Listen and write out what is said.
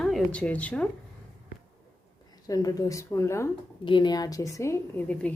Use చేయొచ్చు. 2 స్పూన్ల గీని add చేసి ఇది.